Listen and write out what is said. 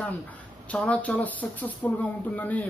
చాలా చాలా సక్సెస్ఫుల్ గా ఉంటుందని.